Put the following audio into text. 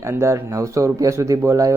અંદર 900 રૂપિયા સુધી બોલાયો.